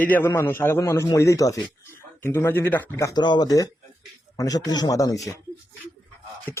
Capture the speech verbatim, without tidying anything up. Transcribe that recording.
এই যে একজন মানুষ, আর একজন মানুষ মরি যাইতো আছে, কিন্তু ইমার্জেন্সি ডাক্তার হওয়া বাদে মানে সব কিছু সমাধান হয়েছে।